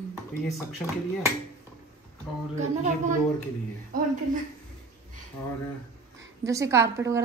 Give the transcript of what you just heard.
तो ये सक्शन के लिए है और ये ब्लोअर के लिए है। ऑन करना। और जैसे कारपेट वगैरह।